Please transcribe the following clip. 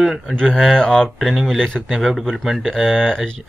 जो है आप ट्रेनिंग में ले सकते हैं, वेब डेवलपमेंट,